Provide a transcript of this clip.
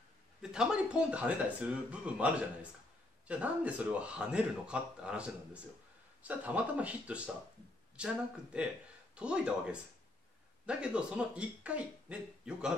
で、たまにポンって跳ねたりする部分もあるじゃないですか。じゃあなんでそれは跳ねるのかって話なんですよ。そしたらたまたまヒットしたじゃなくて、届いたわけです。だけどその1回ね、よくある。